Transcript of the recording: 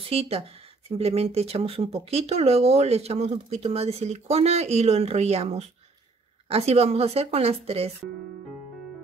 Simplemente echamos un poquito, luego le echamos un poquito más de silicona y lo enrollamos. Así vamos a hacer con las tres.